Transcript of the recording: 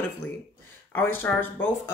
I always charge both